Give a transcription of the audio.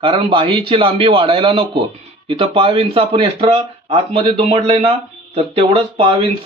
कारण बाहीची लांबी वाढायला नको. इथं पाव इंच आपण एक्स्ट्रा आतमध्ये दुमडलंय ना, तर तेवढंच पाव इंच.